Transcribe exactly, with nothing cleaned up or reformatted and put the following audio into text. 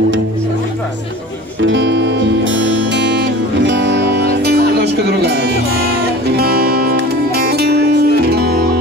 Немножко другая.